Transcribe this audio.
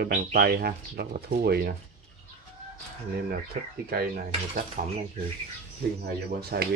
Bàn tay ha, rất là thú vị nè. Anh em nào thích cái cây này hay tác phẩm này thì liên hệ với Bonsai.